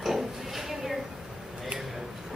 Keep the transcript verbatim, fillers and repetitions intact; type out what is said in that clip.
Leaving you here.